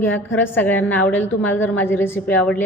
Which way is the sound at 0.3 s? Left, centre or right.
Centre.